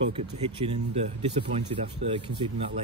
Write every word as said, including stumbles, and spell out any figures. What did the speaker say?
Spoke at Hitchin and uh, disappointed after conceding that late.